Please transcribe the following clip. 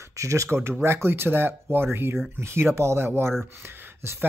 To just go directly to that water heater and heat up all that water as fast.